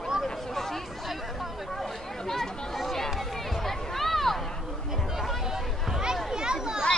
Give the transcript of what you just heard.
So she.